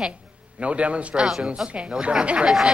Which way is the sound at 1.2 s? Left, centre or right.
Centre.